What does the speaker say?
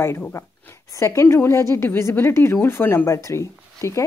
होगा। Second rule है जी divisibility rule for number 3, ठीक है।